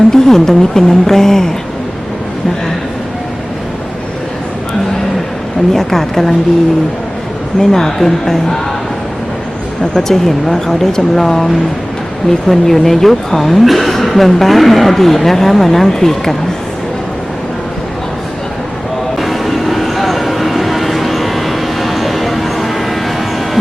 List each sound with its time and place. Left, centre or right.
0.1 s a woman's voice: centre
5.7 s a woman's voice: centre
7.6 s a woman's voice: centre
10.0 s a woman's voice: centre
12.5 s a woman's voice: centre
19.2 s vehicle: centre